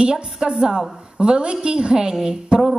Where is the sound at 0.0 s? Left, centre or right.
Centre.